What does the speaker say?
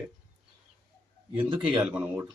ఎందుకు వేయాలి మనం ఓటు?